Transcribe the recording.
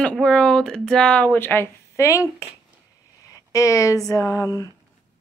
World doll, which I think is